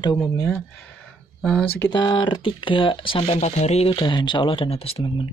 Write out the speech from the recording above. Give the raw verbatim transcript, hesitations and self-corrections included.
Pada umumnya eh, sekitar tiga sampai empat hari itu udah insya Allah dan atas teman-teman.